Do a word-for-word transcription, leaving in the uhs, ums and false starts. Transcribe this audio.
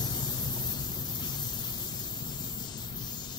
(no speech)